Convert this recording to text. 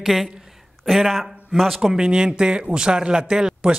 Que era más conveniente usar la tela, pues.